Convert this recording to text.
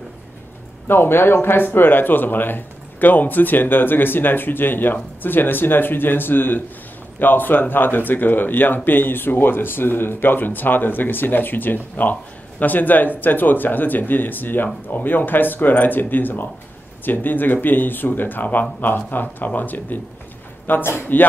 那我们要用 chi-square 来做什么呢？跟我们之前的这个信赖区间一样，之前的信赖区间是要算它的这个一样变异数或者是标准差的这个信赖区间啊。那现在在做假设检定也是一样，我们用 chi-square 来检定什么？检定这个变异数的卡方啊，它卡方检定。那一样。